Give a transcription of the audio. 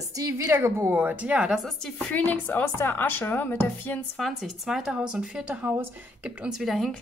Die Wiedergeburt. Ja, das ist die Phönix aus der Asche mit der 24. Zweite Haus und vierte Haus gibt uns wieder